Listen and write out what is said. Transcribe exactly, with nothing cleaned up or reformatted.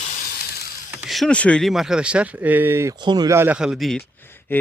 Şunu söyleyeyim arkadaşlar, e, konuyla alakalı değil.